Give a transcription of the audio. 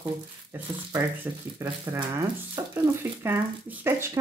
Essas partes aqui pra trás, só pra não ficar esteticamente.